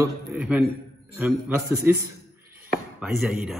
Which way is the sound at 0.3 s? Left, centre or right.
Centre.